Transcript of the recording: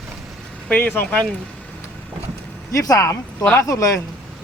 ปี 2023 ตัวล่าสุดเลย